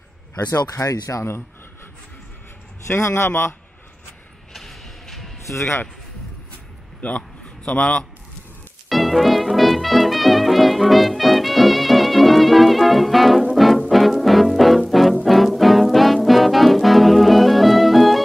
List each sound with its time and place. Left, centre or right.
0.5 s speech: left
2.9 s speech: left
3.3 s a man's voice: left
4.6 s a sound: centre
7.0 s a man's voice: left
8.8 s music: centre